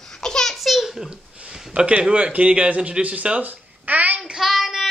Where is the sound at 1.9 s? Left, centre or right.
Right.